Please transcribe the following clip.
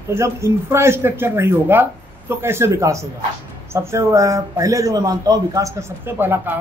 तो जब इंफ्रास्ट्रक्चर नहीं होगा तो कैसे विकास होगा? सबसे पहले जो मैं मानता हूँ विकास का सबसे पहला